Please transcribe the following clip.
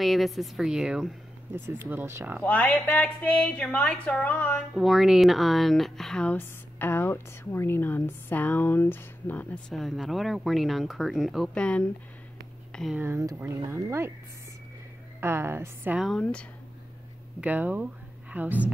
This is for you. This is Little Shop. Quiet backstage, your mics are on. Warning on house out, warning on sound, not necessarily in that order, warning on curtain open, and warning on lights. Sound, go, house.